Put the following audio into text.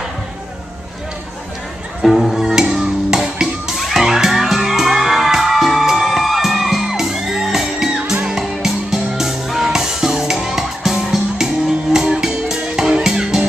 (no speech)